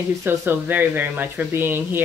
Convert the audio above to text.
Thank you so, so very, very much for being here.